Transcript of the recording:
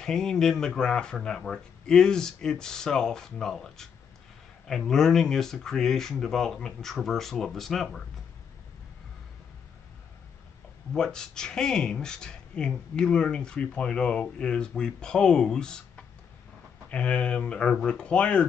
Contained in the graph or network is itself knowledge. And learning is the creation, development, and traversal of this network. What's changed in eLearning 3.0 is we pose and are required